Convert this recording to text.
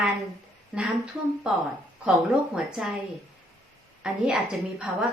รน้ำท่วมปอดของโรคหัวใจ อันนี้อาจจะมีภาวะ